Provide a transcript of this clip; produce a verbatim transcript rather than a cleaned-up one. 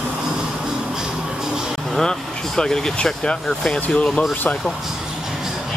Uh-huh. She's probably gonna get checked out in her fancy little motorcycle.